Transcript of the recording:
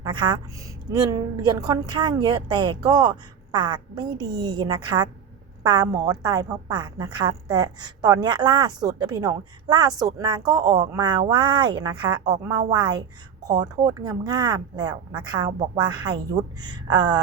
นะคะ เงินเดือนค่อนข้างเยอะแต่ก็ปากไม่ดีนะคะ ปลาหมอตายเพราะปากนะคะ แต่ตอนนี้ล่าสุดนะพี่น้องล่าสุดนางก็ออกมาไหว้นะคะ ออกมาไหว้ขอโทษงามๆแล้วนะคะ บอกว่าให้หยุด